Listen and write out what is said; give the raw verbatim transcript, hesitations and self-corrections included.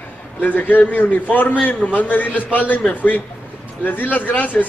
Les dejé mi uniforme, nomás me di la espalda y me fui. Les di las gracias.